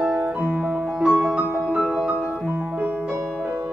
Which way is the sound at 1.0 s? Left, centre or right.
Centre.